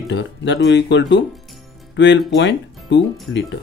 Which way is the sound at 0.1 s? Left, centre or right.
Left.